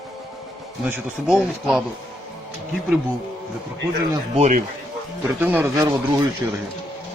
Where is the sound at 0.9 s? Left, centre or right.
Centre.